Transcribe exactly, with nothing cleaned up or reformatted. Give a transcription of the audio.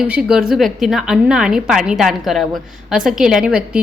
दिवशी गरजू व्यक्तींना अन्न आणि पाणी दान करावं. असं केल्याने व्यक्ती.